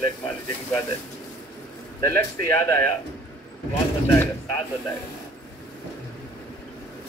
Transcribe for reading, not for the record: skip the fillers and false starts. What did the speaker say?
मान लीजिए की बात है। तलक से याद आया, कौन बताएगा? साथ बताएगा।